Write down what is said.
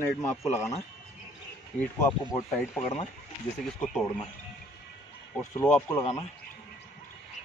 ईंट में आपको लगाना है। ईंट को आपको बहुत टाइट पकड़ना है, जैसे कि इसको तोड़ना है, और स्लो आपको लगाना है।